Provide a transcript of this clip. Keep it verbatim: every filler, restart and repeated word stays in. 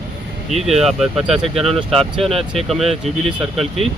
એ જ આ બ- પચાસેક જણાનો સ્ટાફ છે અને છેક અમે જ્યુબિલી સર્કલથી.